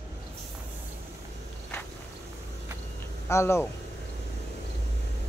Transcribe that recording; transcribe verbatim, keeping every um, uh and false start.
Alo.